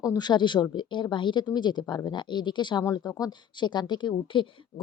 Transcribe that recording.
অনুসারে চলবে, এর বাহিরে তুমি যেতে পারবে না। এইদিকে শ্যামল তখন সেখান থেকে উঠে।